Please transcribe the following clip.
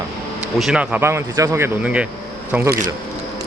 옷이나 가방은 뒷좌석에 놓는 게 정석이죠.